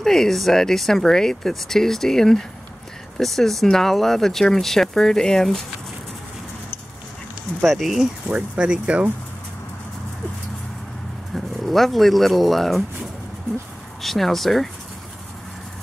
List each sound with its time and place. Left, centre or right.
0.0 s speech: centre
7.6 s speech: centre
8.3 s speech: centre
11.3 s speech: centre
14.0 s speech: centre